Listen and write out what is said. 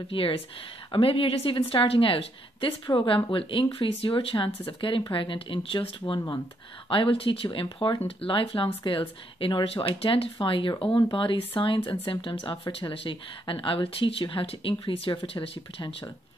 Of years, or maybe you're just even starting out, this program will increase your chances of getting pregnant in just 1 month. I will teach you important lifelong skills in order to identify your own body's signs and symptoms of fertility, and I will teach you how to increase your fertility potential.